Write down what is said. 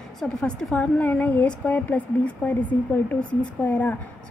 So அப்போ first formula என்ன? A square plus b square is equal to c ஸ்கொயரா?